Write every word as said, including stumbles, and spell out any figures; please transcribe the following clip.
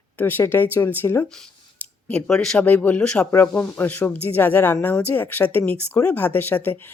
তো সেটাই চলছিল। এরপরে সবাই বলল সব রকম সবজি যা যা রান্না হয়েছে একসাথে মিক্স করে ভাতের সাথে।